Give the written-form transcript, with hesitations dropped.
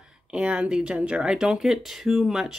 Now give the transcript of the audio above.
and the ginger. I don't get too much